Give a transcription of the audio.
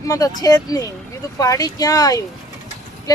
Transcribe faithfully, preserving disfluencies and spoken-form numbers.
તો છે જ નહીં. કીધું પાડી ક્યાં આવ્યું? એટલે.